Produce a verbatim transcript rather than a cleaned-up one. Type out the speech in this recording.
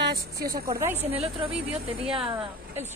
Si os acordáis, en el otro vídeo tenía el